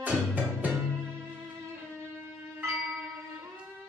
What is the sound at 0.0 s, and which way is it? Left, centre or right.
Music, right.